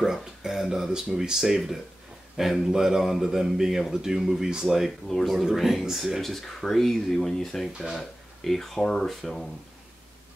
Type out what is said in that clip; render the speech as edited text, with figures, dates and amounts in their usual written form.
And this movie saved it and led on to them being able to do movies like Lord of the Rings, which is crazy when you think that a horror film.